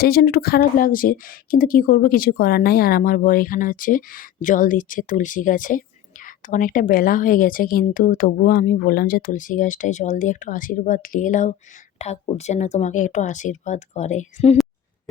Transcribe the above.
সেই জন্য একটু খারাপ লাগছে, কিন্তু কী করবো, কিছু করার নাই। আর আমার বর এখানে হচ্ছে জল দিচ্ছে তুলসী গাছে। তো অনেকটা বেলা হয়ে গেছে, কিন্তু তবুও আমি বললাম যে তুলসী গাছটায় জল দিয়ে একটু আশীর্বাদ নিয়ে নাও, ঠাকুর যেন তোমাকে একটু আশীর্বাদ করে।